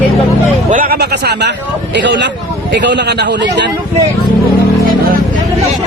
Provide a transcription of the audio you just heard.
Wala ka ba kasama? Ikaw lang? Ikaw lang ang nahulog dyan?